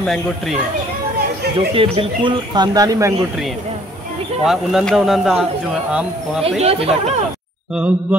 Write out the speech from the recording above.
Mango tree है जो कि बिल्कुल ख़ानदानी मैंगो ट्री है। वहाँ उनंदा उनंदा जो है आम वहाँ पे मिला करता।